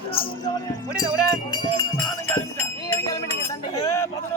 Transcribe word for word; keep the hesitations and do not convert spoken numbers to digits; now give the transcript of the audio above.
முடிந்தவுடன் நானும் கிளம்பிட்டேன். நீங்க கிளம்பிட்டீங்க சண்டைக்கு. ஏ, பதினோரு.